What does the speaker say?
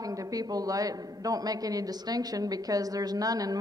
To people, I don't make any distinction because there's none in